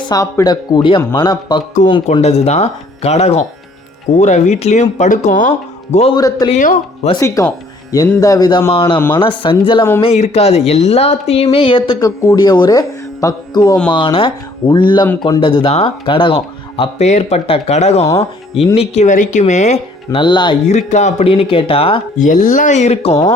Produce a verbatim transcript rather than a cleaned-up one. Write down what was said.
சாப்பிடக்கூடிய மனப்பக்குவம் கொண்டது தான் கடகம். கூரை வீட்லேயும் படுக்கும், கோபுரத்துலேயும் வசிக்கும். எந்த விதமான மன சஞ்சலமுமே இருக்காது. எல்லாத்தையுமே ஏற்றுக்கக்கூடிய ஒரு பக்குவமான உள்ளம் கொண்டது தான் கடகம். அப்பேற்பட்ட கடகம் இன்னைக்கு வரைக்குமே நல்லா இருக்கா அப்படின்னு கேட்டால் எல்லாம் இருக்கும்.